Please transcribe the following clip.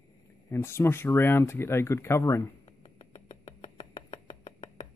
And smush it around to get a good covering.